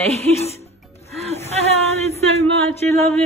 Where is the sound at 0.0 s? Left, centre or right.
Right.